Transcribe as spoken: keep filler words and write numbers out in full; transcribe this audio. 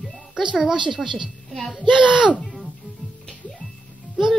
Christopher, watch this, watch this. No. Yellow! Look.